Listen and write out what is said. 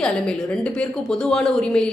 அலமேலு ரெண்டு பேருக்கும் பொதுவான உரிமை.